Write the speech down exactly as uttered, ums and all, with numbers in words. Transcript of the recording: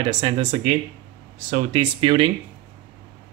The sentence again. So this building.